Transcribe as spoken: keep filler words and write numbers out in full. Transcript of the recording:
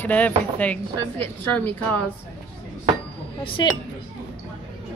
At everything. Don't forget to show me cars. That's it.